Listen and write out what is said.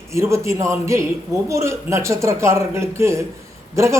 24இல் ஒவ்வொரு நட்சத்திரக்காரர்களுக்கு கிரக